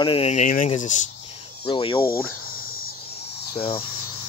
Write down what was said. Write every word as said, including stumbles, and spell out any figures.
On it and anything because it's really old. So.